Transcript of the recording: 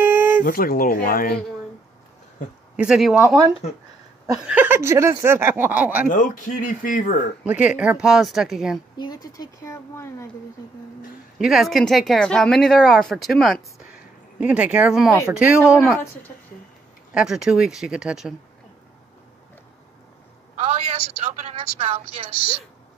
Looks like a little lion. You said you want one? Jenna said I want one. No kitty fever. Look at her paw's stuck again. You get to take care of one and I get to take care of one. You guys can take care of how many there are for 2 months. You can take care of them all for 2 whole months. After 2 weeks, you could touch them. Oh, yes, it's opening its mouth, yes.